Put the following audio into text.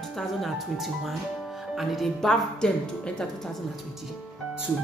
2021, and e dey baff them to enter 2022.